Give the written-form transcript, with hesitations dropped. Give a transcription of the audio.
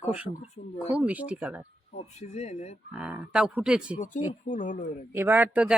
খুব সুন্দর, খুব মিষ্টি colour. Off season. হ্যাঁ, তাও ফুটেছে। প্রচুর ফুল হলো এর আগে। এবার তো।